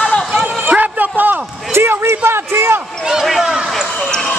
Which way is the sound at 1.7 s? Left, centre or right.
Right.